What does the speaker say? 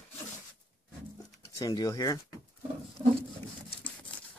Same deal here.